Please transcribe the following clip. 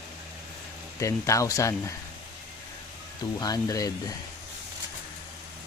10,200.